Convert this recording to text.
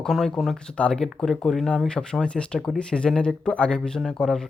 কখনোই কোনো কিছু টার্গেট করে করি না, আমি সবসময় চেষ্টা করি সিজনের একটু আগে পিছনে করার।